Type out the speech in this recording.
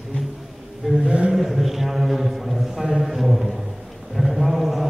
Był wełnie zbroczniały oraz stary człowiek. Brakowało za